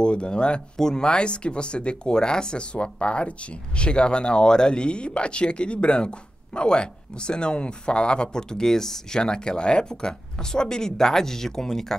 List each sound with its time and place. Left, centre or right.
0.0 s speech: left